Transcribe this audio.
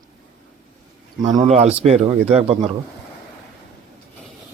మనోళ్ళు అలసిపోయారు, ఎత్తలేకపోతున్నారు.